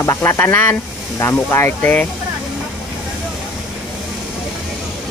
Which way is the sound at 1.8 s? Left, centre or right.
Centre.